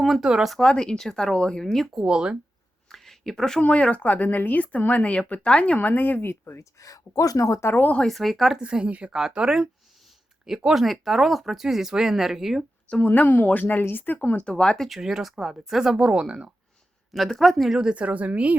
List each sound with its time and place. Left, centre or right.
0.0 s speech: centre
0.5 s speech: centre
2.0 s speech: centre
2.9 s a sound: centre
3.6 s speech: centre
5.9 s speech: left
6.6 s speech: left
8.0 s speech: centre
8.6 s a woman's voice: centre
10.8 s speech: centre
13.0 s speech: left; by 14.8 s centre
14.8 s speech: centre
17.1 s speech: centre
17.7 s a woman's voice: centre